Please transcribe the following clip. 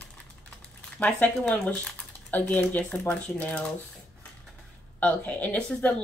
My second one was, again, just a bunch of nails. Okay, and this is the